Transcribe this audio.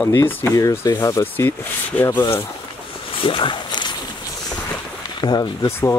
On these years, they have a seat, they have a, yeah, they have this little